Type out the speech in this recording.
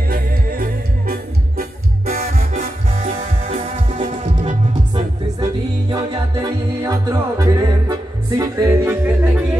Si antes de ti yo ya tenía otro querer, si te dije te quiero.